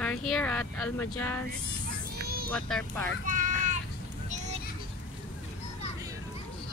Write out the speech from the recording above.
Are here at Al Majaz Water Park.